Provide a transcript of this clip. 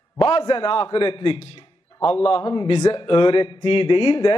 Bazen ahiretlik Allah'ın bize öğrettiği değil de